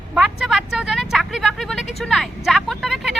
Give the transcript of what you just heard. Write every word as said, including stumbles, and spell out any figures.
বাচ্চা বাচ্চাও জানে চাকরি বাকরি বলে কিছু নাই, যা করতে হবে খেটে।